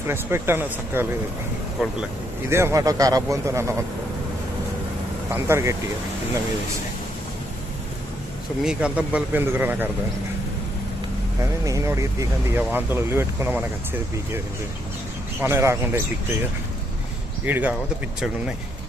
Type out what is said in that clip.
Respect అనేది చక్కగా లేదు కొడుకులకి. ఇదే మాట ఒక అరబ్బంతో అన్నాం అనుకో, తంతరు గట్టిగా కింద మీద వేసి. సో మీకు అంత బలుపు ఎందుకురా నాకు అర్థం కాదు. కానీ నేను అడిగి పీకంది ఇక వాంతలు ఒల్లి పెట్టుకున్నా మనకు వచ్చేది పీకేది, మనమే రాకుండా పీకితే వీడు కాకపోతే పిచ్చర్లు ఉన్నాయి.